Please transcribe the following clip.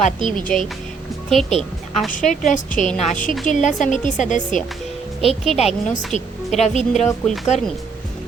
स्वाती विजय थेटे, आश्रय ट्रस्टचे नाशिक जिल्हा समिती सदस्य AK diagnostic Ravindra Kulkarni.